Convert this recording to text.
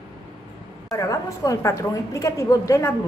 Ahora vamos con el patrón explicativo de la blusa.